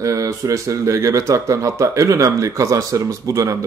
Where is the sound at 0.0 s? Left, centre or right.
Right.